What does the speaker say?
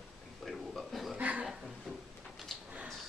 Inflatable butt pillow. That's